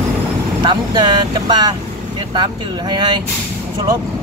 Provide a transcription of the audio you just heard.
8.3 trên 8-22 công suất lốp.